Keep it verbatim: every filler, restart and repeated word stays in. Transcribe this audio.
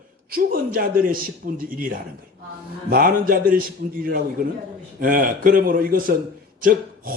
죽은 자들의 십분의 일이라는 거예요. 많은 자들의 십분의 일이라고 이거는. 예, 그러므로 이것은 즉.